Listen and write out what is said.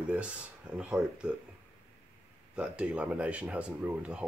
This and hope that that delamination hasn't ruined the whole